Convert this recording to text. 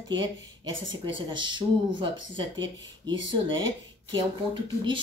Ter essa sequência da chuva, precisa ter isso, né? Que é um ponto turístico.